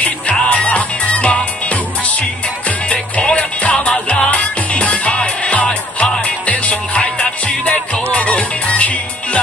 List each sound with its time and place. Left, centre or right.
0.0 s music: left
2.9 s music: left